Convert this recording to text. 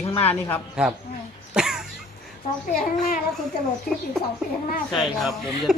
ข้างหน้านี่ครับ ครับ 2 ปีข้างหน้าแล้วคุณจะโหลดคลิปอีก2 ปีข้างหน้า ใช่ครับ ผมจะ